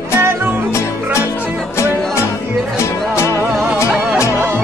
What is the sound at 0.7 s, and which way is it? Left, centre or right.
Music, left.